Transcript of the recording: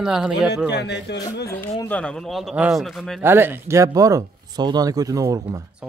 Narxini gapirib. Aytaveramiz, o'zi 10 dona, buni oldi qochishini qilmaylik. Hali gap bor-u, savdoni ko'tini o'g'ri qilma.